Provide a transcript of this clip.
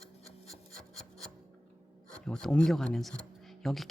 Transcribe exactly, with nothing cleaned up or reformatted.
이것도 옮겨가면서 여기.